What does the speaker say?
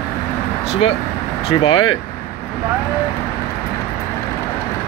출발! 출발!